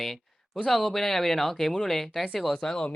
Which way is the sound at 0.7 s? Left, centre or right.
Centre.